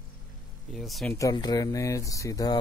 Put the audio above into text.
ये central drainage सीधा।